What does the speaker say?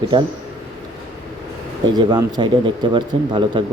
Hospital. এই যে বাম সাইডে দেখতে পাচ্ছেন। ভালো থাকবেন।